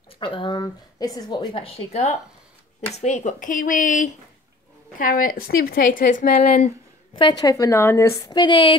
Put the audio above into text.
This is what we've actually got this week. We've got kiwi, carrots, new potatoes, melon, Fairtrade bananas, spinach.